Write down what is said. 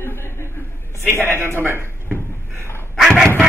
See to the gentleman. And be quick!